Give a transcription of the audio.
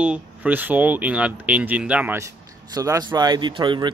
Result in an engine damage. So that's why Detroit.